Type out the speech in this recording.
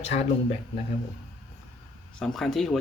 ชาร์จลงแบตนะครับผม สำคัญที่หัว